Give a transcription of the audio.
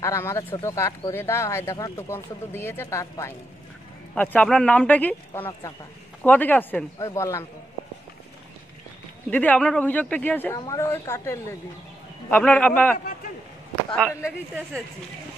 আর আমাদের ছোট কাঠ করে দাও হয়, দেখো টুকন শুধু দিয়েছে, কাঠ পাইনি। আচ্ছা, আপনার নামটা কি? কনক চাঁপা। কোথা থেকে আসছেন? ওই বললামপুর। দিদি, আপনার অভিযোগটা কি আছে? আমার ওই কাঠের লেগে। আপনার কাঠের লেগেই তো এসেছি।